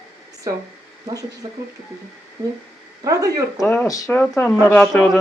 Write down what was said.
Все. Наші ті закрутки тоді? Ні. Правда, Юрко? Та що там нарати Та що? один.